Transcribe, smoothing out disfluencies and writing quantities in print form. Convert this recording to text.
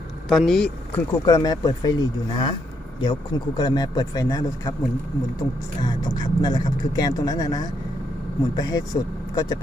ตอนนี้คุณครูกระแมเปิดไฟหรี่อยู่นะ เดี๋ยวคุณครูกระแมเปิดไฟหน้ารถครับหมุนหมุนตรงครับนั่นแหละครับ คือแกนตรงนั้นนะ หมุนไปให้สุดก็จะเป็น